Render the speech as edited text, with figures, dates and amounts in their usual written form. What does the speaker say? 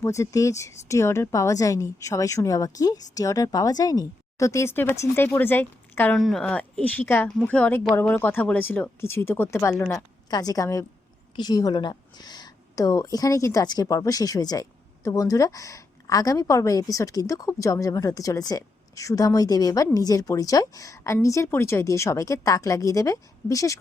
বলছে তেজ, stay order পাওয়া যায়নি। সবাই শুনে আবার কি, স্টে অর্ডার পাওয়া যায়নি? তো তেজ তো এবার চিন্তায় পড়ে যায়, কারণ ইশিকা মুখে অনেক বড় বড় কথা বলেছিল, কিছুই তো করতে পারলো না, কাজে কামে কিছুই হলো না। তো এখানে কিন্তু আজকের পর্ব শেষ হয়ে যায়। তো বন্ধুরা, আগামী পর্বের এপিসোড কিন্তু খুব জমজমাট হতে চলেছে। সুধাময়ী দেবী এবার নিজের পরিচয় আর নিজের পরিচয় দিয়ে সবাইকে তাক লাগিয়ে দেবে, বিশেষ।